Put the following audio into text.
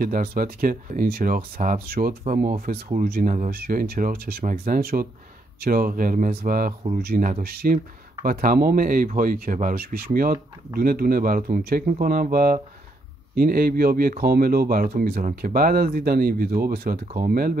در صورتی که این چراغ سبز شد و محافظ خروجی نداشت یا این چراغ چشمک زن شد، چراغ قرمز و خروجی نداشتیم و تمام عیب هایی که براش پیش میاد دونه دونه براتون چک می‌کنم و این عیب یابی کامل رو براتون می‌ذارم که بعد از دیدن این ویدیو به صورت کامل.